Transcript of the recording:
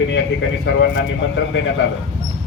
या ठिकाणी सर्वांना निमंत्रण देण्यात आलं.